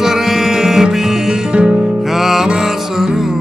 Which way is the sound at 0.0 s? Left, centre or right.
Centre.